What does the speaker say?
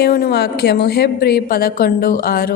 దేవుని వాక్యము హెబ్రీ 11:6.